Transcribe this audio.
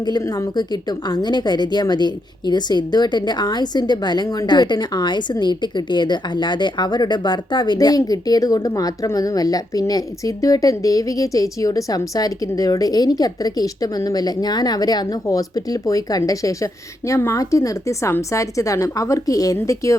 നമുക്ക് കിട്ടും, അങ്ങനെ കരുതിയാൽ മതി. ഇത് സിദ്ധുവേട്ടന്റെ ആയുസിന്റെ ബലം കൊണ്ടാണ് ആയുസ് നീട്ടിക്കിട്ടിയത്, അല്ലാതെ അവരുടെ ഭർത്താവിന്റെയും കിട്ടിയത് കൊണ്ട് മാത്രമൊന്നുമല്ല. പിന്നെ സിദ്ധുവേട്ടൻ ദേവിക ചേച്ചിയോട് സംസാരിക്കുന്നതിനോട് എനിക്ക് അത്രയ്ക്ക് ഇഷ്ടമൊന്നുമല്ല. ഞാൻ അവരെ അന്ന് ഹോസ്പിറ്റലിൽ പോയി കണ്ട ശേഷം ഞാൻ മാറ്റി നിർത്തി സംസാരിച്ചതാണ്. അവർക്ക് എന്തൊക്കെയോ.